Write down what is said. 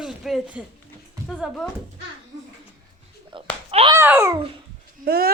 Робити? Ти забув? Ау!